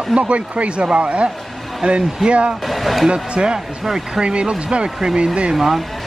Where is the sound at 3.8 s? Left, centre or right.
Centre.